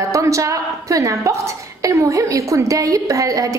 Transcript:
طنجره، peu importe، المهم يكون دايب. هذيك.